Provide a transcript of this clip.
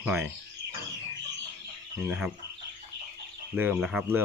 หน่อย นี่นะครับ เริ่มแล้วครับเริ่ม